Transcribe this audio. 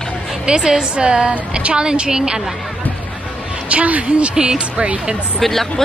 This is a challenging experience. Good luck po.